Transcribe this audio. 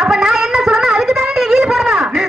அப்ப நான் என்ன சொல்லணும்? அதுக்கு தானே நீ ஈ போடணும். நீ.